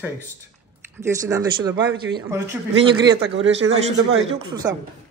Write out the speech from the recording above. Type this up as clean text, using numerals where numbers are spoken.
Taste. Если надо еще добавить винегрета, говорю, если надо еще добавить уксуса.